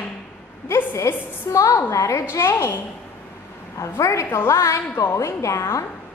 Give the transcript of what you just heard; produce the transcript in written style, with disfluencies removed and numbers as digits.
This is small letter J. A vertical line going down.